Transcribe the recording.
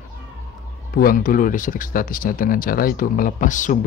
Buang dulu listrik statisnya dengan cara itu melepas sumbu.